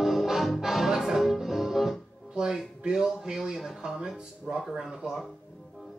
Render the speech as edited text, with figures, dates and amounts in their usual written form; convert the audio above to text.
Alexa, play Bill Haley and the Comets, Rock Around the Clock.